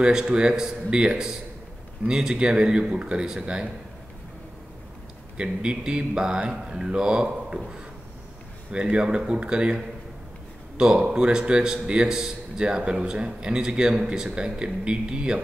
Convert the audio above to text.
Raise to x dx ની જગ્યાએ value put કરી શકાય કે dt by log 2. Value આપણે પુટ કરીએ તો 2 raise to x dx જે આપેલું છે એની જગ્યાએ મૂકી શકાય કે dt.